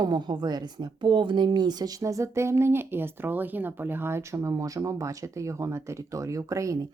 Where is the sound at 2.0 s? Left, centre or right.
Right.